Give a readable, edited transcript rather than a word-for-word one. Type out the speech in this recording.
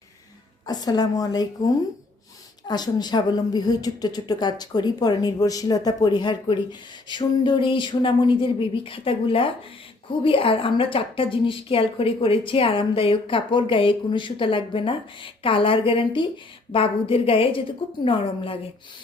আসসালামু আলাইকুম। আসুন স্বাবলম্বী হই, ছোট্ট ছোট্ট কাজ করি, পরনির্ভরশীলতা পরিহার করি। সুন্দর এই সোনামণিদের বেবি খাতাগুলা খুবই, আর আমরা চারটা জিনিস খেয়াল করে করেছি। আরামদায়ক কাপড়, গায়ে কোনো সুতা লাগবে না, কালার গ্যারান্টি, বাবুদের গায়ে যেহেতু খুব নরম লাগে।